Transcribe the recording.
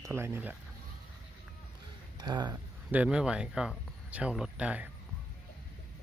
เท่าไหร่นี่แหละ ถ้าเดินไม่ไหวก็เช่ารถได้